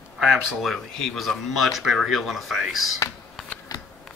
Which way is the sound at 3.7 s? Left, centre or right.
Left.